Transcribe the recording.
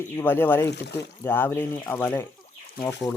ഈ വലിയ വല ഇട്ടിട്ട് രാവിലെ ഇനി ആ വല നോക്കുകയുള്ളൂ.